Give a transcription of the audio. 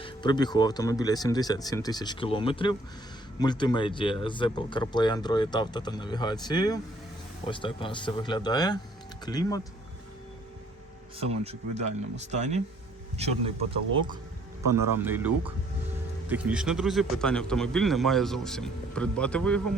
Пробіг у автомобіля 77 тисяч кілометрів. Мультимедіа з Apple CarPlay, Android Auto та навігацією. Ось так у нас все виглядає. Клімат. Салончик в ідеальному стані. Чорний потолок, панорамний люк. Технічно, друзі, питань автомобіль немає зовсім. Придбати ви його.